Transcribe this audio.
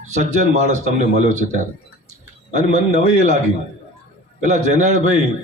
સજ્જન માણસ તમને મળ્યો છે ત્યારે. અને મને નવાઈ એ લાગી, પેલા જયનારાયણભાઈ.